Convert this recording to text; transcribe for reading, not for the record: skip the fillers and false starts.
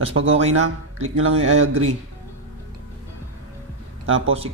Tapos pag okay na, click nyo lang yung I agree. Tapos